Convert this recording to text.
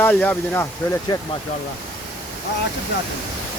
Al ya bir tane ha. Şöyle çek maşallah. Ha, açık zaten.